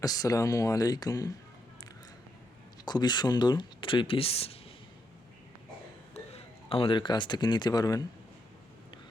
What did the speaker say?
আসসালামু আলাইকুম। খুবই সুন্দর থ্রি পিস আমাদের কাছ থেকে নিতে পারবেন।